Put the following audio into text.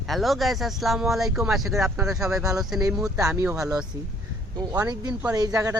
Hello guys, আসসালামু আলাইকুম। আশা করি আপনারা সবাই ভালো আছেন। এই মুহূর্তে আমিও ভালো আছি। তো অনেকদিন পরে এই জায়গাটা।